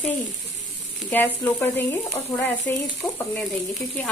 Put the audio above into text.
ऐसे ही gas slow कर देंगे और थोड़ा ऐसे ही इसको पकने देंगे, क्योंकि।